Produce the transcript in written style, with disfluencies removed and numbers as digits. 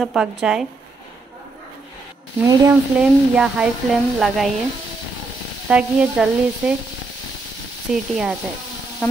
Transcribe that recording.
पक जाए। Medium flame या हाई फ्लेम लगाइए ताकि ये जल्दी से सीटी आ जाए। कम।